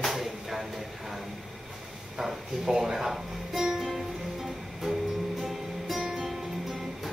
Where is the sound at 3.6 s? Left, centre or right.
Centre.